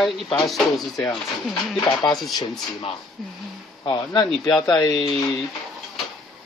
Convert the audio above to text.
120度是这样子，180是全直嘛。哦，那你不要再。